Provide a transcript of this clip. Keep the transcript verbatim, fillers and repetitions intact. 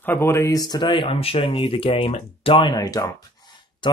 Hi boardies, today I'm showing you the game Dino Dump.